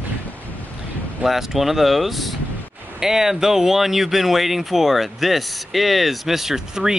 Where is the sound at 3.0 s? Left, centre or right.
Centre.